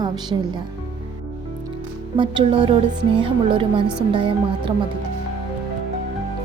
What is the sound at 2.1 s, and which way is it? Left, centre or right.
A woman's voice, centre.